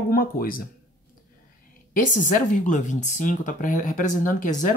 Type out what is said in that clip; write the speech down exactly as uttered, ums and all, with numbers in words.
Alguma coisa. Esse zero vírgula vinte e cinco está representando que é zero.